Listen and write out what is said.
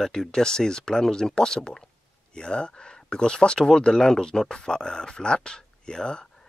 That you'd just say his plan was impossible. Yeah, because first of all, the land was not flat. Yeah.